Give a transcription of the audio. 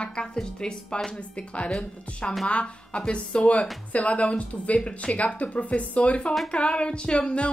Carta de 3 páginas se declarando pra tu chamar a pessoa, sei lá da onde tu veio, pra tu chegar pro teu professor e falar, cara, eu te amo. Não.